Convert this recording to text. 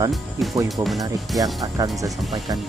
Info-info menarik yang akan saya sampaikan.